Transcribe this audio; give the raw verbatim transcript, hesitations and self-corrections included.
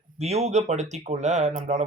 வியூகப்படுத்தி கொள்ள நம்மளால.